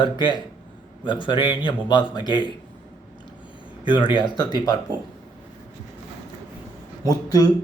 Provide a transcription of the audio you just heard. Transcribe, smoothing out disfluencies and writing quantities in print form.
வத்வரேண்ய முபாஸ்மகே. இதனுடைய அர்த்தத்தை பார்ப்போம். முத்து.